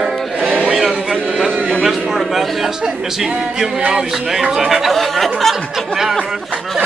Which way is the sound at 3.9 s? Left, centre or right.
Centre.